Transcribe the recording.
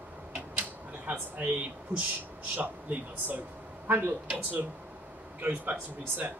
And it has a push shut lever, so handle at the bottom goes back to reset.